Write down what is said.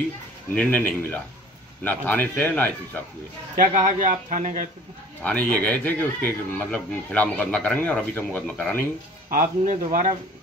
निर्णय नहीं मिला, ना थाने से ना एसपी साहब से। क्या कहा कि आप थाने गए थे? थाने ये गए थे कि उसके मतलब खिलाफ मुकदमा करेंगे और अभी तक मुकदमा करा नहीं। आपने दोबारा?